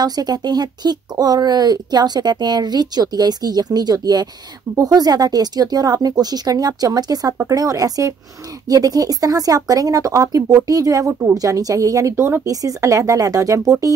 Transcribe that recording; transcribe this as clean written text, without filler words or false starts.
उसे कहते हैं थिक और क्या उसे कहते हैं रिच होती है इसकी यखनी जो होती है, बहुत ज़्यादा टेस्टी होती है। और आपने कोशिश करनी है आप चम्मच के साथ पकड़ें और ऐसे ये देखें इस तरह से आप करेंगे ना तो आपकी बोटी जो है वो टूट जानी चाहिए, यानी दोनों पीसेस अलहदा अलहदा हो जाए। बोटी।